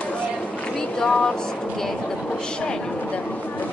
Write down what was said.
Three doors to get the proscenium, the